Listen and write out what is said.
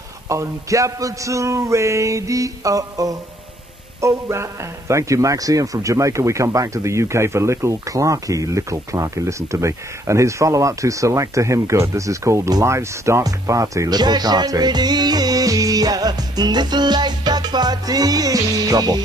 On Capital Radio. All right. Thank you, Maxie. And from Jamaica, we come back to the UK for Little Clarky. Little Clarky, listen to me. And his follow-up to Selector Him Good. This is called Livestock Party. Little Clarky. This livestock party. Trouble.